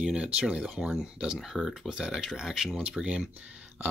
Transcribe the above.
Unit. Certainly the horn doesn't hurt with that extra action once per game.